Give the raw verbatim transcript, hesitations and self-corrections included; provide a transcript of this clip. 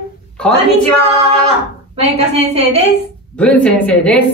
こんにちは。まゆか先生です。文先生です。